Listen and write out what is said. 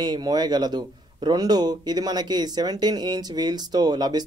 మోయగలదు. రెండు, ఇది మనకి 17 ఇంచ్ వీల్స్తో లభిస్తుంది.